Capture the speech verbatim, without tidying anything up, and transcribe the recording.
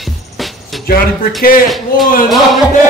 So Johnny Briquette won.